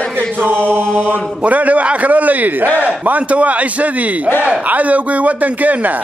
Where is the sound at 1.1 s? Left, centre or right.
Right.